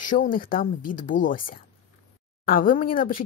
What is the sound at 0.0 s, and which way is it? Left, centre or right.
Speech, left.